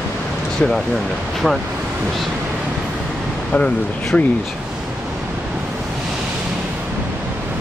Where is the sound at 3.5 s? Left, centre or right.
Centre.